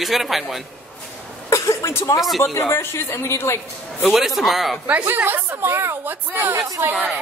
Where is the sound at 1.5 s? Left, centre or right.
Left.